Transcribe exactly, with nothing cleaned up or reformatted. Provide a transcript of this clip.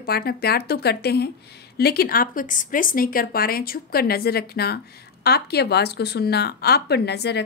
Partner प्यार तो करते हैं लेकिन आपको एक्सप्रेस नहीं कर पा रहे हैं। छुप कर नज़र रखना, आपकी आवाज़ को सुनना, आप पर नज़र।